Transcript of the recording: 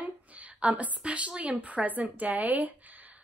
Especially in present day.